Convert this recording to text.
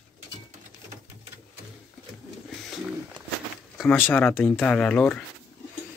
Cam așa arată intrarea lor.